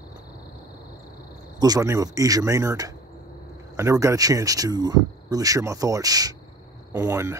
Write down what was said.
Goes by the name of Asia Maynard. I never got a chance to really share my thoughts on